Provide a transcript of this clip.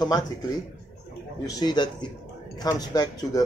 Automatically, you see that it comes back to the